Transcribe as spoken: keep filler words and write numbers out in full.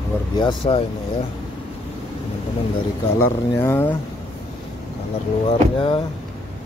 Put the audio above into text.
Luar biasa ini ya teman-teman, dari colornya, color luarnya.